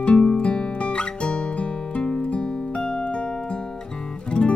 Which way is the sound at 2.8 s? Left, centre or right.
Centre.